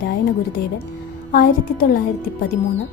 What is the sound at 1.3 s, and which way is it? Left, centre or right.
Speech, left.